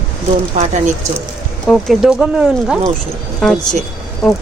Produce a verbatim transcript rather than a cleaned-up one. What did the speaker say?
दोन पाट आणि एक चोळी. ओके, दोघं मिळून का? नऊशे रुपये होलसेल. ओके.